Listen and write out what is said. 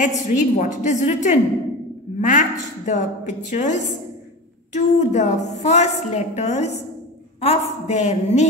Let's read what it is written. Match the pictures to the first letters of their name.